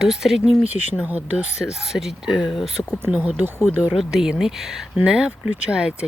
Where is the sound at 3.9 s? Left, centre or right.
Centre.